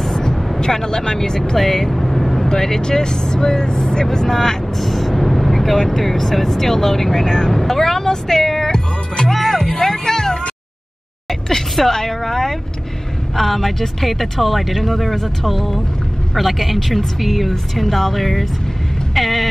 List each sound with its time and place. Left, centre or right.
0.1 s vehicle: left
0.6 s speech: centre
1.6 s vehicle: centre
2.4 s speech: centre
9.4 s music: centre
11.2 s a sound: centre
11.9 s speech: centre
19.1 s music: centre